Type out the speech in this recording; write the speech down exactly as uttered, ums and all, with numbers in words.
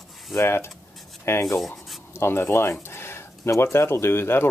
that angle on that line. Now what that'll do, that'll